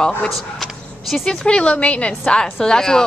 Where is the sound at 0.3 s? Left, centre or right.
Centre.